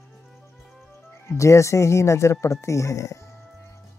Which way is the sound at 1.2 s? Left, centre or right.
Left.